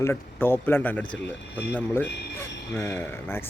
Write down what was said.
ടോപ്പിലാണ് tent അടിച്ചിട്ടുള്ളത്. അപ്പം നമ്മൾ maximum.